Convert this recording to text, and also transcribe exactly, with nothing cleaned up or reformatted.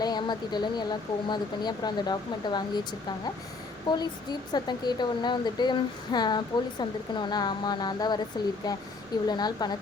ஏமாற்றிட்டலன்னு எல்லாம் கோவமாக இது பண்ணி அப்புறம் அந்த டாக்குமெண்ட்டை வாங்கி வச்சுருக்காங்க. போலீஸ் ஜீப் சத்தம் கேட்ட உடனே வந்துட்டு போலீஸ் வந்திருக்கணுன்னா, ஆமாம் நான் தான் வர சொல்லியிருக்கேன், இவ்வளோ நாள் பணத்தை.